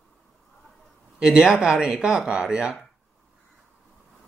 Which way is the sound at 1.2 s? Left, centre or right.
Centre.